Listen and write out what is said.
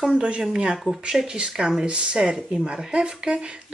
Do ziemniaków przeciskamy ser i marchewkę.